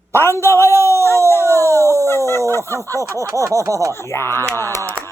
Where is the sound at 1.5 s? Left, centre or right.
Right.